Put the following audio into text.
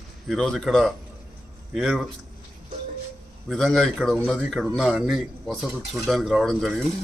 ఈరోజు ఇక్కడ ఏ విధంగా ఇక్కడ ఉన్నది, ఇక్కడ ఉన్న అన్ని వసతులు చూడడానికి రావడం జరిగింది.